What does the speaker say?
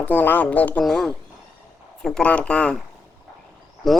பார்த்தீங்களா எப்படி இருக்குன்னு? சூப்பராக இருக்கா?